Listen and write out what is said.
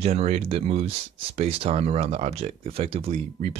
Generated that moves space-time around the object, effectively.